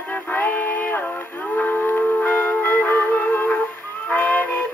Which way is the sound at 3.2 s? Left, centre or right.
Centre.